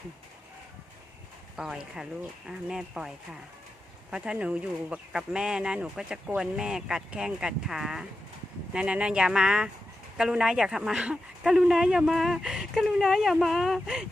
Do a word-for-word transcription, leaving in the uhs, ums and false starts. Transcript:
ปล่อยค่ะลูกอ่ะแม่ปล่อยค่ะ เพราะถ้าหนูอยู่กับแม่นะ หนูก็จะกวนแม่กัดแข้งกัดขา นั่นนั่นอย่ามา กรุณาอย่ามา กรุณาอย่ามา กรุณาอย่ามา